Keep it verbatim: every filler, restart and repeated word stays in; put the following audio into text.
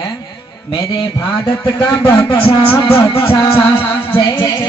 मेरे भारत का बच्चा बच्चा जय।